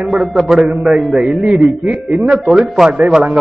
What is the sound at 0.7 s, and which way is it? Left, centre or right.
A man's voice, centre.